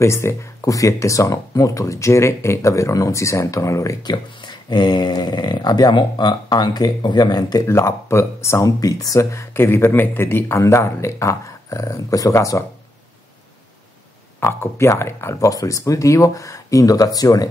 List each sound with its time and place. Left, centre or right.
0.0 s speech: left
4.0 s speech: left
7.6 s speech: left
14.4 s speech: left
15.5 s speech: left